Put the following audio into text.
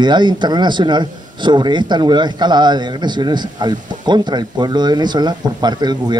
Internacional sobre esta nueva escalada de agresiones contra el pueblo de Venezuela por parte del gobierno.